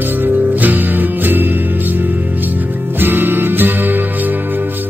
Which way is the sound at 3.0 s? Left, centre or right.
Right.